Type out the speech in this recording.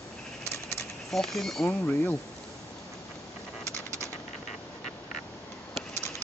Fucking unreal.